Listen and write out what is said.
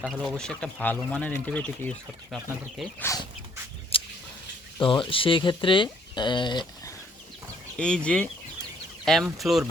তাহলে অবশ্যই একটা ভালো মানের অ্যান্টিবায়োটিক ইউজ করতে হবে আপনাদেরকে। তো সেক্ষেত্রে এই যে অ্যামফ্লোর।